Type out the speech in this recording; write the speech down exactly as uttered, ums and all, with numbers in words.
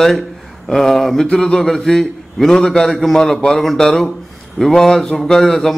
మిత్రులతో కలిసి వినోద కార్యక్రమాల్లో పాల్గొంటారు. వివాహ శుభకార్యాల.